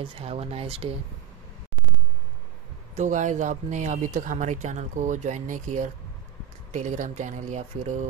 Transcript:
Have a nice day. तो guys, आपने अभी तक हमारे चैनल को ज्वाइन नहीं किया, टेलीग्राम चैनल या फिर।